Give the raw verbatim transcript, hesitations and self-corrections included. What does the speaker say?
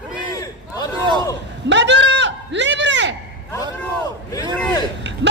마두로! 마두로 libre! 마두로 libre!